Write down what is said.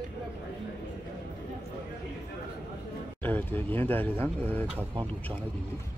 Evet, Yeni Delhi'den Katmandu uçağına bindik.